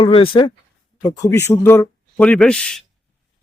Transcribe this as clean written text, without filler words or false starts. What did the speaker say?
রয়েছে। তো খুবই সুন্দর পরিবেশ।